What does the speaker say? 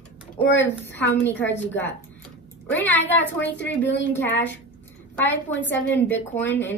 Or of how many cards you got. Right now I got 23 billion cash, 5.7 Bitcoin, and